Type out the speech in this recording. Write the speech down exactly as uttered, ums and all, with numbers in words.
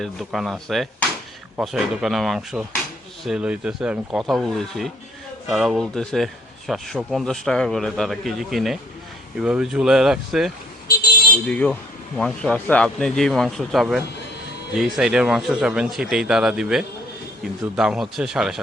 দোকান আছে, কসাই দোকানে মাংস সেল হইতেছে। আমি কথা বলেছি, তারা বলতেছে সাতশো পঞ্চাশ টাকা করে তারা কেজি কিনে। এভাবে ঝুলায় রাখছে। ওইদিকেও মাংস আছে, আপনি যেই মাংস চাবেন, যেই সাইডের মাংস চাবেন সেটাই তারা দিবে, কিন্তু দাম হচ্ছে সাড়ে সাত।